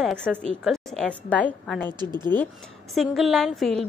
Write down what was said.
Axis equals S by 180 degree. Single line field.